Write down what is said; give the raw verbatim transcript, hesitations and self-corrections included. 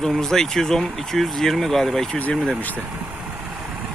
Sorduğumuzda iki yüz on, iki yüz yirmi galiba, iki yüz yirmi demişti.